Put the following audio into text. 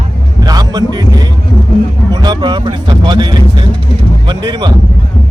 રામ મંદિરની પુનઃ પ્રાણ પ્રતિષ્ઠા થવા જઈ રહી છે. મંદિરમાં.